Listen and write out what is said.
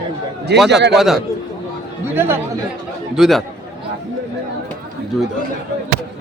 কয় দাঁত? কয় দাঁত? দুই দাঁত, দুই দাঁত।